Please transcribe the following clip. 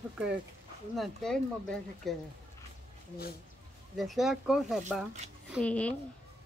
Porque uno enfermo, veces que desea cosas, va. Sí.